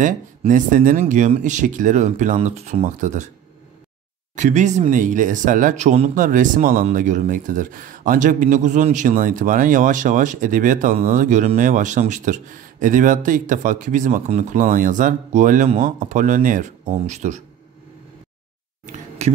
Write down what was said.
Nesnelerin geometrik şekilleri ön planda tutulmaktadır. Kübizmle ilgili eserler çoğunlukla resim alanında görülmektedir. Ancak 1913 yılından itibaren yavaş yavaş edebiyat alanında da görünmeye başlamıştır. Edebiyatta ilk defa kübizm akımını kullanan yazar Guillaume Apollinaire olmuştur.